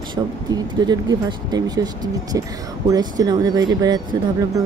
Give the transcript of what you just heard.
সব তিনজনকে first time ষষ্ঠী নিচ্ছে। ওরা এসেছিলো আমাদের বাড়িতে বেড়াতে, ভাবলাম না।